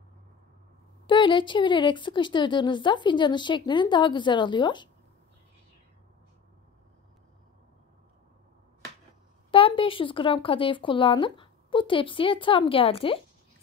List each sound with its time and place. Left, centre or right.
1.0 s speech: centre
9.5 s speech: centre